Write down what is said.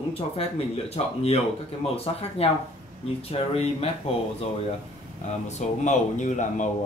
Cũng cho phép mình lựa chọn nhiều các cái màu sắc khác nhau như cherry, maple, rồi một số màu như là màu.